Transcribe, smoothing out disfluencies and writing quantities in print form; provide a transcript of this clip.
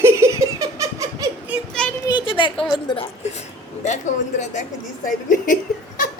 নিয়েছে। দেখো বন্ধুরা, দেখো বন্ধুরা, দেখো জি সাইড।